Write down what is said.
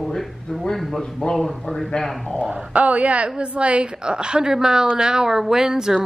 The wind was blowing pretty damn hard. Oh yeah, it was like 100 mile an hour winds or